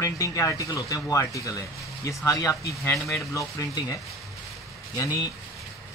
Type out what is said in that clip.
Printing के article होते हैं वो आर्टिकल है। ये सारी आपकी handmade block printing है, यानी।